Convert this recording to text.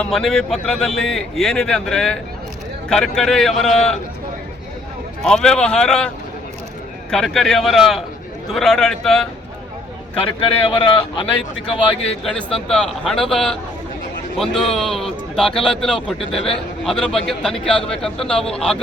ಮನವಿ ಪತ್ರದಲ್ಲಿ ಏನಿದೆ ಅಂದ್ರೆ, ಕರ್ಕರೆಯವರ ಅವ್ಯವಹಾರ, ಕರ್ಕರೆಯವರ ದುರಾಡಳಿತ, ಕರ್ಕರೆಯವರ ಅನೈತಿಕವಾಗಿ ಗಳಿಸಿದಂಥ ಹಣದ ಒಂದು ದಾಖಲಾತಿ ನಾವು ಕೊಟ್ಟಿದ್ದೇವೆ. ಅದರ ಬಗ್ಗೆ ತನಿಖೆ ಆಗಬೇಕಂತ ನಾವು ಆಗ್ರಹ.